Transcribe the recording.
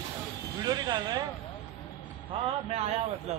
Video निकाल रहे हैं। हाँ, मैं आया मतलब।